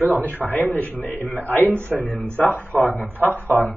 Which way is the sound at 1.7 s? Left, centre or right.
Right.